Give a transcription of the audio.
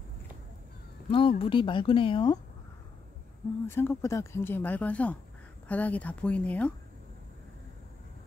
물이 맑으네요. 생각보다 굉장히 맑아서 바닥이 다 보이네요.